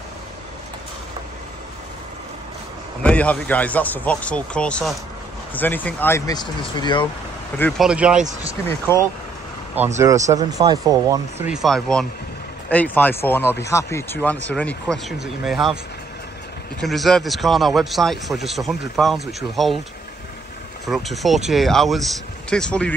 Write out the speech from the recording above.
And there you have it, guys. That's the Vauxhall Corsa. If there's anything I've missed in this video, I do apologise. Just give me a call on 07541 351 854 and I'll be happy to answer any questions that you may have. You can reserve this car on our website for just £100, which will hold for up to 48 hours. It is fully